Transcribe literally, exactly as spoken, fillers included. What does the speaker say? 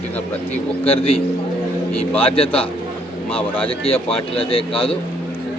ప్రతి ఒక్కరిది ఈ బాధ్యత మా రాజకీయ పార్టీలదే కాదు.